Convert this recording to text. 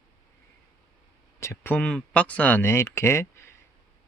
제품 박스 안에 이렇게